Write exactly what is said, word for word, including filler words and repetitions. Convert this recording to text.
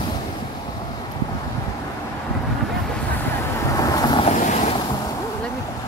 Let me.